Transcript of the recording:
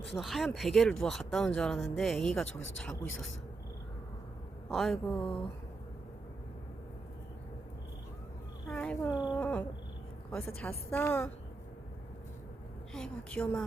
무슨 하얀 베개를 누가 갖다 놓은 줄 알았는데 앵이가 저기서 자고 있었어. 아이고, 아이고, 거기서 잤어? 아이고, 귀여워.